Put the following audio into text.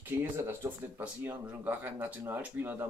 Käse, das durfte nicht passieren, schon gar kein Nationalspieler da.